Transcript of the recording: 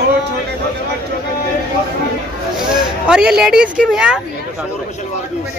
और ये लेडीज की भी है।